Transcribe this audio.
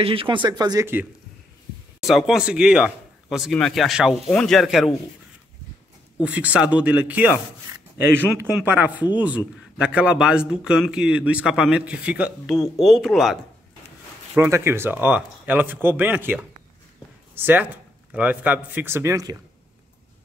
A gente consegue fazer aqui. Pessoal, eu consegui, ó. Consegui aqui achar onde era que era o fixador dele aqui, ó. É junto com o parafuso daquela base do cano do escapamento que fica do outro lado. Pronto aqui, pessoal, ó. Ela ficou bem aqui, ó. Certo? Ela vai ficar fixa bem aqui, ó.